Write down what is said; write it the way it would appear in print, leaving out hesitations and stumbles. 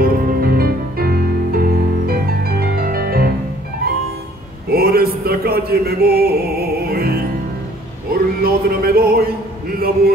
Por esta calle me voy, por la otra me doy la vuelta.